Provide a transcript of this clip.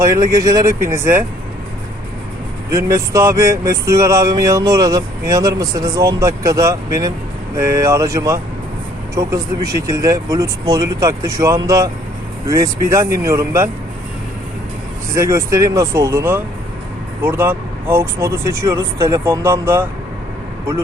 Hayırlı geceler hepinize. Dün Mesut abi, Mesut Uygar abimin yanına uğradım. İnanır mısınız, 10 dakikada benim aracıma çok hızlı bir şekilde Bluetooth modülü taktı. Şu anda USB'den dinliyorum ben. Size göstereyim nasıl olduğunu. Buradan AUX modu seçiyoruz. Telefondan da.